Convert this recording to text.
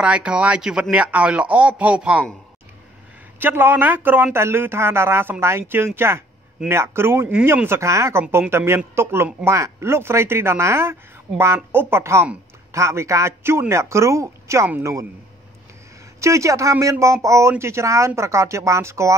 ប្រែក្លាយជីវិតអ្នកឲ្យល្អផូរផង់។ ចិត្តល្អណាស់ គ្រាន់តែឮថាតារាសម្ដែងជើងចាស់អ្នកគ្រូញឹមសុខាកំពុងតែមានទុក្ខលំបាក លោកស្រីទ្រីដាណាបានឧបត្ថម្ភថវិកាជូនអ្នកគ្រូចំនួន។ ជឿជាក់ថាមានបងប្អូនជាច្រើនប្រកាសជាបានស្គាល់។